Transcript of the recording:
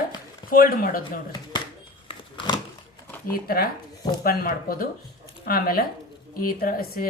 Fold ಮಾಡೋದು ನೋಡ್ರಿ. ಈ ಥರ ಓಪನ್ ಮಾಡ್ಕೋದು. ಆಮೇಲೆ ಈ ಥರ.